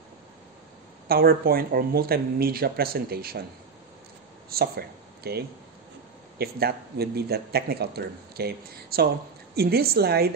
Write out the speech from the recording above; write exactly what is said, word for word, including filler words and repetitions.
PowerPoint or multimedia presentation software, okay? If that would be the technical term, okay? So in this slide,